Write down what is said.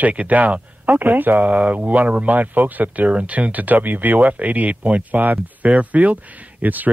Shake it down. Okay. But we want to remind folks that they're in tune to WVOF 88.5 in Fairfield. It's straight.